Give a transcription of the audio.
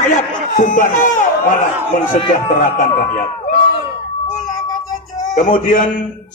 Rakyat, bukan malah mensejahterakan rakyat. Kemudian.